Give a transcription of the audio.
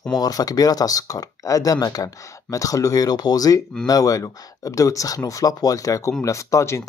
ومغرفه كبيرة تاع السكر. هذا ما كان، ما تخلوه ي reposer ما والو. ابداو تسخنوا في la poêle تاعكم ولا في الطاجين.